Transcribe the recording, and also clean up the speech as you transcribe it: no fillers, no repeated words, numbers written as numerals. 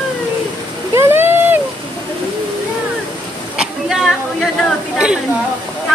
Galing! Kuya, kuya daw, tinatanong.